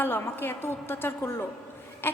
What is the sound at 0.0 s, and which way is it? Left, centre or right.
A woman's voice, left.